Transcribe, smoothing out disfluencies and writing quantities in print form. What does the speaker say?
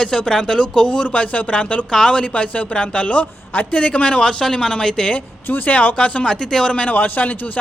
పరిసర ప్రాంతాలు, కొవ్వూరు పరిసర ప్రాంతాలు, కావలి పరిసర ప్రాంతాల్లో అత్యధికమైన వర్షాల్ని మనమైతే చూసే అవకాశం, అతి తీవ్రమైన వర్షాలని చూసే.